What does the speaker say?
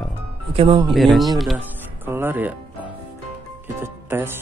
Oke Bang, beres. Ini udah kelar ya. Kita tes.